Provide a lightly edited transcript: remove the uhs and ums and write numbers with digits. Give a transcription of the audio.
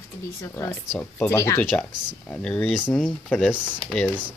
To be so close. Right, so put back the two jacks. And the reason for this is